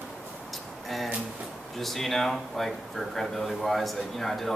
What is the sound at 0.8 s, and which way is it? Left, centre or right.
A man's voice, centre.